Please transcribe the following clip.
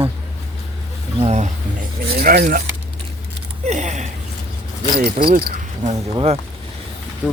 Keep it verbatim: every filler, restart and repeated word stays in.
Вона мінеральна. Я її привик, вона не дорога. Тут.